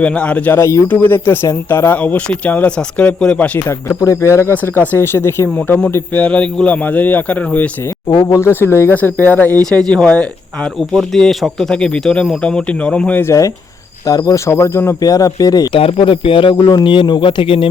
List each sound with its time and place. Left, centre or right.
0.0 s speech: centre
0.6 s speech: left
0.9 s speech: left
2.0 s speech: centre
3.7 s speech: left
4.7 s speech: left
8.2 s speech: left; by 10.2 s centre
10.8 s speech: centre
13.2 s speech: left
15.0 s speech: left
15.7 s speech: left